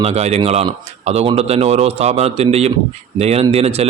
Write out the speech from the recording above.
കാര്യങ്ങളാണ്. അതുകൊണ്ട് തന്നെ ഓരോ സ്ഥാപനത്തിന്റെയും ദൈനംദിന.